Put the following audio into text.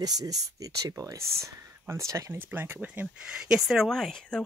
This is the two boys. One's taken his blanket with him. Yes, they're away. They're